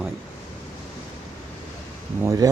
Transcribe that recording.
മുര.